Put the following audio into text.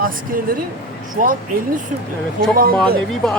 Askerleri şu an elini sürdü. Evet, çok kullandı. Manevi bir